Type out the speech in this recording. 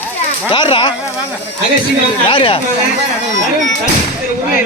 யாரா? யாரு?